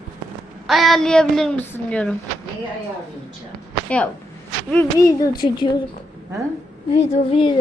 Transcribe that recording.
Ayarlayabilir misin diyorum. Neyi ayarlayacağım? Ya bir video çekiyoruz. Ha? Video.